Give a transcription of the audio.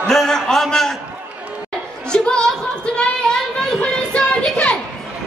Li Amed. Ji bo axaftinayê em vedixwînin ser dikin.